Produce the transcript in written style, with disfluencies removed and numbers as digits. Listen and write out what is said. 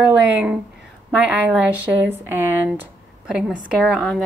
Curling my eyelashes and putting mascara on.